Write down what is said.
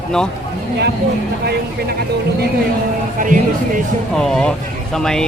No? Kaya po, saka yung pinakadulo dito, yung Carriedo Station. Oo, sa may